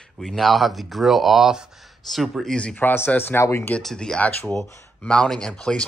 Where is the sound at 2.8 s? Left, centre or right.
Left.